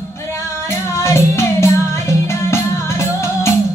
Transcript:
രാരാരിരാരിരാരോ.